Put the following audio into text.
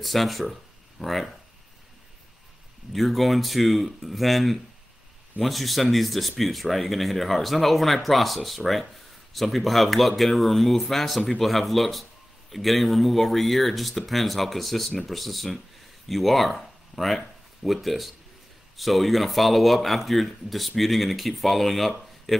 Etc. Right? You're going to then, once you send these disputes, right, you're going to hit it hard. It's not an overnight process, right? Some people have luck getting removed fast. Some people have luck getting removed over a year. It just depends how consistent and persistent you are, right, with this. So you're going to follow up after you're disputing and keep following up. If